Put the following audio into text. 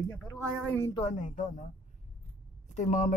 Niya. Pero kaya kayo hintuan na ito, no? Ito yung mga